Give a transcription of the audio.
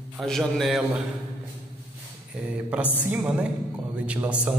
A janela é para cima, né? Com a ventilação.